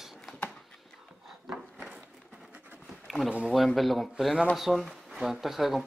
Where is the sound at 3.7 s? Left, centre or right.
Centre.